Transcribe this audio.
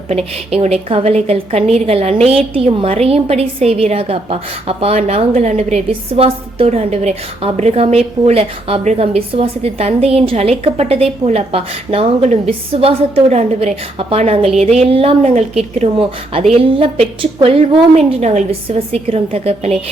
எங்களுடைய கவலைகள், கண்ணீர்கள் அனைத்தையும் மறையும்படி செய்வீராக அப்பா. அப்பா, நாங்கள் ஆண்டவரே விசுவாசத்தோடு ஆண்டவரே ஆபிரகாமை போல, ஆபிரகாம் விசுவாசத்தின் தந்தை என்று அழைக்கப்பட்டதை போல அப்பா, நாங்களும் விசுவாசத்தோடு ஆண்டவரே அப்பா, நாங்கள் எதையெல்லாம் நாங்கள் கேட்கிறோமோ அதையெல்லாம் பெற்றுக்கொள்வோம் என்று நாங்கள் விசுவசிக்கிறோம் தகப்பனே.